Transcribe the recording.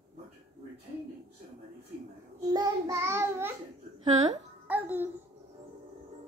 But retaining so many females Huh?